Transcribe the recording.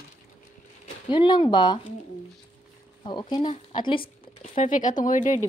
Yun lang ba? Mm. Oh, okay na. At least perfect atong order, di.